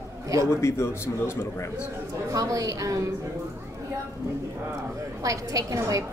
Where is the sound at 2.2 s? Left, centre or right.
Right.